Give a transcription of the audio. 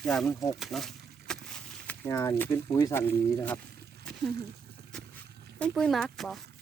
หญ้ามันหกเนาะ หญ้านี่เป็นปุ๋ยสั่นดีนะครับ เป็นปุ๋ยหมักบ่?